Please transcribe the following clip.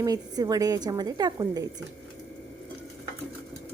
मेथीचे वडे याच्यामध्ये टाकून द्यायचे.